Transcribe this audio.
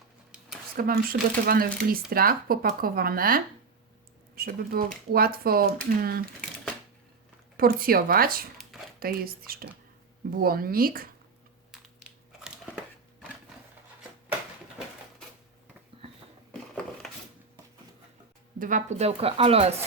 Wszystko mam przygotowane w blistrach, popakowane, żeby było łatwo porcjować. Tutaj jest jeszcze błonnik. Dwa pudełka aloesu.